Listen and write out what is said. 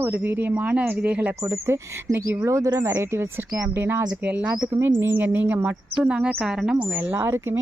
ஒரு வீரியமான விதைகளை கொடுத்து இன்றைக்கி இவ்வளோ தூரம் வெரைட்டி வச்சுருக்கேன் அப்படின்னா அதுக்கு எல்லாத்துக்குமே நீங்கள் மட்டும்தாங்க காரணம். உங்கள் எல்லாருக்குமே.